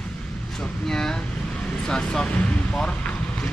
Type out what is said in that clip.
Joknya busa soft impor.